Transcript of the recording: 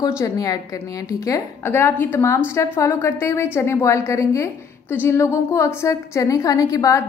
और चने ऐड करने हैं, ठीक है। अगर आप ये तमाम स्टेप फॉलो करते हुए चने बॉयल करेंगे तो जिन लोगों को अक्सर चने खाने के बाद